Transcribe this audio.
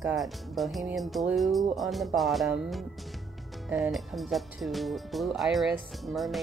Got Bohemian Blue on the bottom, and it comes up to Blue Iris, Mermaid.